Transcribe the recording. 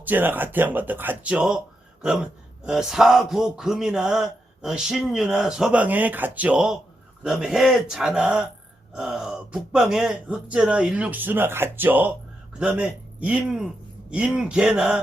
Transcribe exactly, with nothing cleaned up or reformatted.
흑재나 같아 안 같아? 같죠. 그러면 어, 사구 금이나 어, 신유나 서방에 같죠. 그 다음에 해자나 어, 북방에 흑재나 일육수나 같죠. 그 다음에 임, 임계나.